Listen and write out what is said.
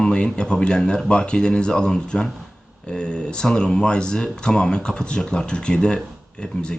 Tamamlayın yapabilenler. Bakiyelerinizi alın lütfen. Sanırım Wise'ı tamamen kapatacaklar Türkiye'de. Hepimize.